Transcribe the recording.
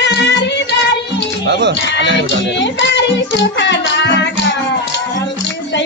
बाबु।